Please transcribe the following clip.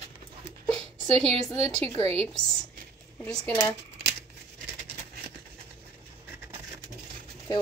So here's the two grapes. I'm just gonna